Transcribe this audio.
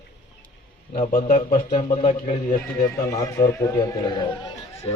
ನಾ ಬಂದಾಗ, first time ಬಂದಾಗ ಕೇಳಿದ್ವಿ ಎಷ್ಟಿದೆ ಅಂತ, 4,000 ಕೋಟಿ ಅಂತ ಹೇಳಿದ್ರು ಅವ್ರು.